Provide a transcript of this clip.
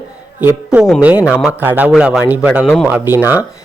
எப்போவுமே நாம் கடவுளை வழிபடணும் அப்படின்னா